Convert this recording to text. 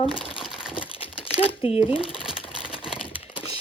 4.